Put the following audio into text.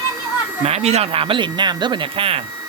มาพี่น้องถามมาเล่นน้ำเด้อบัดเนี่ยค่ะ